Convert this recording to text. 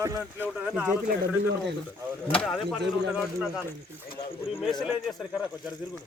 అట్లే ఉంటుంది కానీ నా ఆలోచన ఎక్కడెక్కడో పోతుంటుంది. ఎందుకంటే అదే పని ఉంటుంది కాబట్టి నాకు ఇప్పుడు ఈ మేస్త్రీలు ఏం చేస్తారు ఇక్కడ కొంచెం తిరుగు.